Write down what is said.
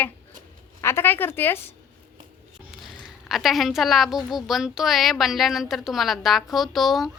आता काय करतेस? आता ह्यांचा लाबुबू बनतोय, बनल्यानंतर तुम्हाला दाखवतो.